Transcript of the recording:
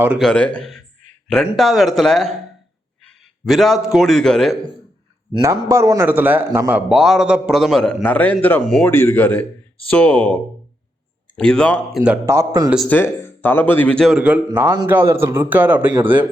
அவர் இருக்கார். ரெண்டாவது இடத்துல விராட் கோலி இருக்கார். நம்பர் 1 இடத்துல நம்ம பாரத பிரதமர் நரேந்திர மோடி இருக்கார். ஸோ இதுதான் இந்த டாப் 10 லிஸ்ட்டு. தளபதி விஜய் அவர்கள் 4வது இடத்துல இருக்கார் அப்படிங்கிறது.